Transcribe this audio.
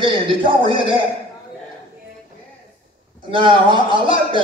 Did y'all hear that? Now, I like that.